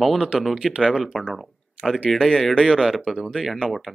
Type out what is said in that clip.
மௌனத்தை நோக்கி டிராவல் பண்ணணும். அதுக்கு இடையூறாக இருப்பது வந்து எண்ண ஓட்டம்.